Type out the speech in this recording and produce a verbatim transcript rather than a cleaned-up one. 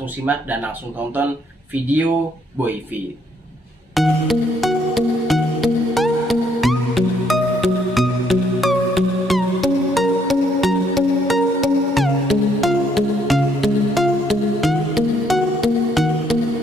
Simak dan langsung tonton video Boyfie.